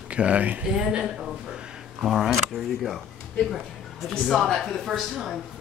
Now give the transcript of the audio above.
Okay. In and over. All right, there you go. Big rectangle. I just saw that for the first time.